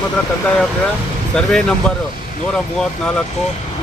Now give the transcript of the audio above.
ಕಂದಾಯ survey number 134.